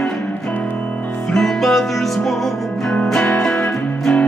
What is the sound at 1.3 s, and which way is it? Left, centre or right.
Music, centre.